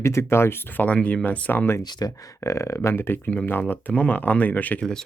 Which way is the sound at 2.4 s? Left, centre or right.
Left.